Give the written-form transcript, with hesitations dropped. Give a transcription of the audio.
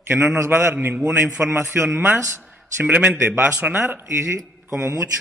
Que no nos va a dar ninguna información más, simplemente va a sonar y como mucho.